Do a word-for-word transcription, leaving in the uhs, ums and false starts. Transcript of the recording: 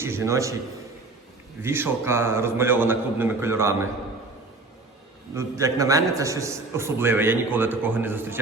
Жіночий, вішалка розмальована клубними кольорами. Ну, як на мене, це щось особливе. Я ніколи такого не зустрічав.